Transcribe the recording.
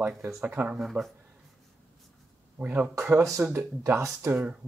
Like this, I can't remember. We have Cursed Duster.